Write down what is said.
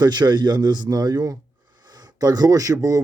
Вистачає, я не знаю. Так, гроші були.